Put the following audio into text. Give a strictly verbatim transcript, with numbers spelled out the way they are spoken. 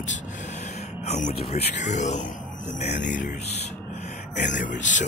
Hung with the rich girl, the man-eaters, and they were so.